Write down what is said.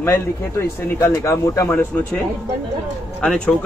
मैल दिखे तो इससे निकालने का. મોટા માણસનું છે અને છોકરા.